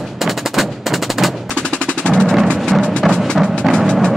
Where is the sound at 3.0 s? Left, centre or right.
Centre.